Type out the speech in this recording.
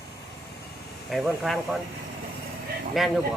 ให้เพิ่นผ่านก่อน แม่นอยู่บ่